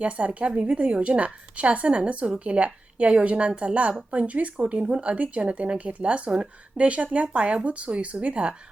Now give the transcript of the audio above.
यासारख्या विविध योजना शासनानं सुरू केल्या. या योजनांचा लाभ 25 कोटींहून अधिक जनतेनं घेतला असून देशातल्या पायाभूत सोयीसुविधा.